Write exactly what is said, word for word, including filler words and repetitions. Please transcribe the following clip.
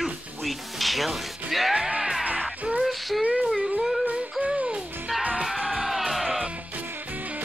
We kill it. Yeah! I say we let him go. No!